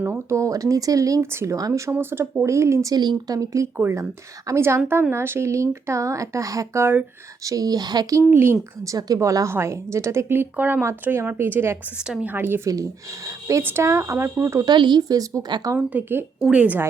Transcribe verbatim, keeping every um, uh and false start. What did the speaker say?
তো একটা নিচের লিঙ্ক ছিল, আমি সমস্তটা পড়েই নিচে লিঙ্কটা আমি ক্লিক করলাম। আমি জানতাম না সেই লিঙ্কটা একটা হ্যাকার, সেই হ্যাকিং লিঙ্ক যাকে বলা হয়, যেটাতে ক্লিক করা মাত্রই আমার পেজের অ্যাক্সেসটা আমি হারিয়ে ফেলি। পেজটা আমার পুরো totally Facebook account থেকে উড়ে যায়।